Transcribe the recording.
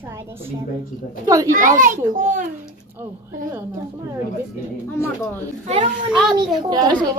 Try this. You gotta eat all the corn. Oh, hell no. Somebody already bit that. Oh my God. I don't want any corn. Yeah, that's what.